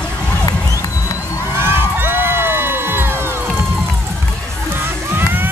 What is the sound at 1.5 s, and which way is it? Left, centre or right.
Crowd, right.